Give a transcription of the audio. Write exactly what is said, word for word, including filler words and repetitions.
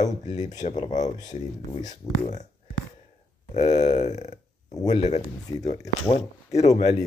عاود اللي مشى ب أربعة وعشرين لويس بودوان، آه هو اللي غادي نزيدو الاخوان. ديروا مع.